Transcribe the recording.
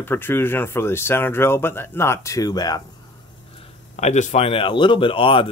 Protrusion for the center drill, but not too bad. I just find it a little bit odd.